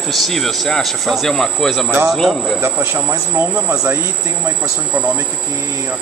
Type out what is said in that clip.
Possível, você acha, fazer uma coisa mais longa? Dá para achar mais longa, mas aí tem uma equação econômica que